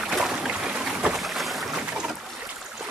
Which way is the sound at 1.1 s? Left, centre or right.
Centre.